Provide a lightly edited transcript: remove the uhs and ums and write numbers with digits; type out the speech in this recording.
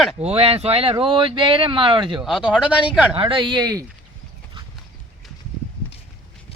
ઓવે, એને સોયલે રોજ બે રે મારો છો. હા, તો હડો તા નીકળ. હડો ઈ.